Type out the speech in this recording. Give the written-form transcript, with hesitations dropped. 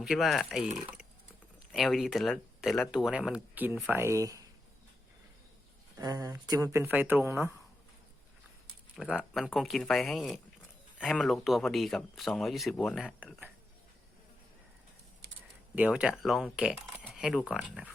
คิดว่าไอ้ LED แต่ละตัวเนี่ยมันกินไฟ จริงมันเป็นไฟตรงเนาะ แล้วก็มันคงกินไฟให้มันลงตัวพอดีกับ 220 โวลต์นะฮะ เดี๋ยวจะลองแกะให้ดูก่อนนะ